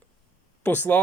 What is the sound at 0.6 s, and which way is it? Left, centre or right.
Speech, left.